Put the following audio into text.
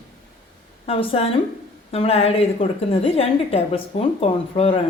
അവസാനം നമ്മൾ ആഡ് ചെയ്ത് കൊടുക്കുന്നത് 2 table spoon cornflour ആണ്.